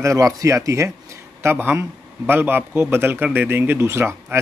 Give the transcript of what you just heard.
अगर वापसी आती है तब हम बल्ब आपको बदल कर दे देंगे दूसरा।